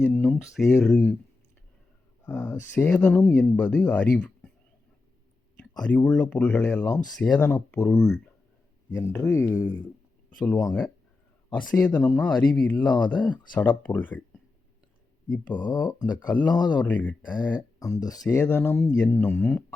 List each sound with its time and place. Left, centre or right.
0.0 s speech: centre
2.2 s speech: centre
5.5 s speech: centre
15.4 s speech: centre
16.8 s speech: centre